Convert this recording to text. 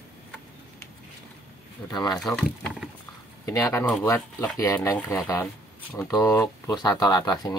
Sudah masuk. Ini akan membuat lebih enteng gerakan untuk pulsator atas ini.